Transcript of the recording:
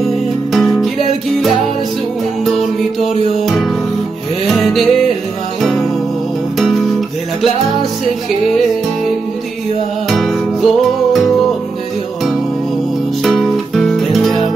Quiere alquilarse un dormitorio en el vagón de la clase ejecutiva, donde Dios, el diablo.